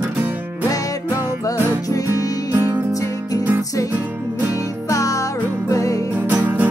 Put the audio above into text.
Red Rover dream ticket, take me far away.